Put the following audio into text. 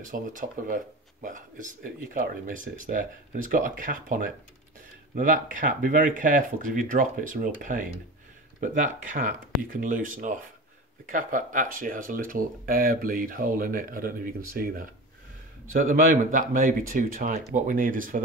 It's on the top of a, well, you can't really miss it, it's there. And it's got a cap on it. Now that cap, be very careful because if you drop it, it's a real pain. But that cap you can loosen off. The cap actually has a little air bleed hole in it. I don't know if you can see that. So at the moment that may be too tight. What we need is for